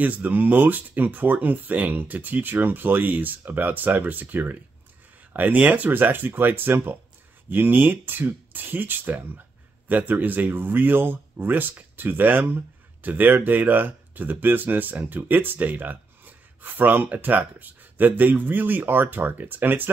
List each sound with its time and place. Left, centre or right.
0.0 s speech: right